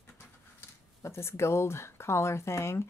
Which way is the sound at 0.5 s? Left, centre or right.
Left.